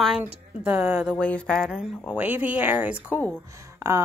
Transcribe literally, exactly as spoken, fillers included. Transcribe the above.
Find the, the wave pattern. Well, wavy hair is cool. Um,